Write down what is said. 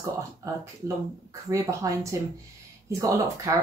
Got a long career behind him. He's got a lot of character.